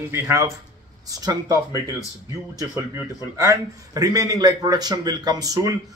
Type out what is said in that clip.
We have strength of materials, beautiful, beautiful, and remaining like production will come soon.